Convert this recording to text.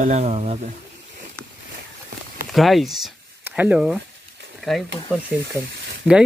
Guys, hello. Guys, ऊपर cell कर। Guys.